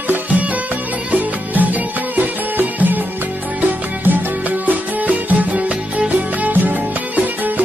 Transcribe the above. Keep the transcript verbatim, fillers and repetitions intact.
(no speech)